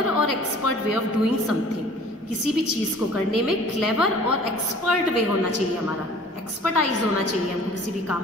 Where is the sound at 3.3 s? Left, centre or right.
Left.